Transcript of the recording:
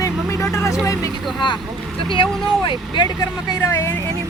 Mummy daughter જ હોય. મેં કીધું હા. તો કે એવું ન હોય, બેડ કર્મ કર્યા હોય એની.